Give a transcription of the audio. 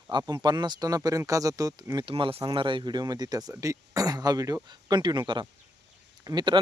आपण 50 टनापर्यंत का जातो मी तुम्हाला सांगणार आहे व्हिडिओमध्ये, त्यासाठी हा व्हिडिओ कंटिन्यू करा मित्रांनो.